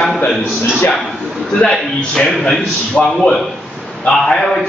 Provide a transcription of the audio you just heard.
等时相，这在以前很喜欢问啊，还要会。